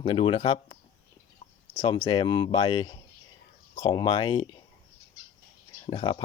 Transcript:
กันดูนะครับ ซ่อมแซมใบ ของไม้ นะครับ